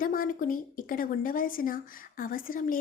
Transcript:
మానుకుని ఇక్కడ ఉండవలసిన అవసరం లేదు.